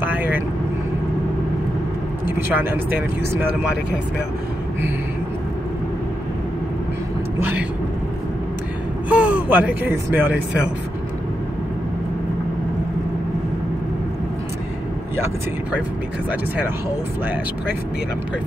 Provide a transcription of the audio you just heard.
Fire, and you be trying to understand if you smell them, why they can't smell. Why they can't smell themselves. Y'all continue to pray for me because I just had a whole flash. Pray for me, and I'm pray.